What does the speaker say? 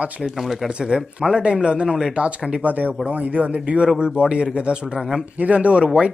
Torch light நம்மளுக்கு கிடச்சிது. மழை டைமில் வந்து நம்மளுக்கு டார்ச் கண்டிப்பாக தேவைப்படும். இது வந்து டியூரபிள் பாடி இருக்கிறதா சொல்கிறாங்க. இது வந்து ஒரு ஒயிட்.